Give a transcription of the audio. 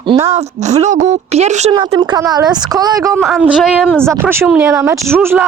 Na vlogu pierwszym na tym kanale z kolegą Andrzejem zaprosił mnie na mecz żużla.